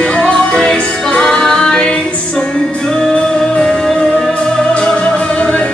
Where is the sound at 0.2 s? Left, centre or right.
Centre.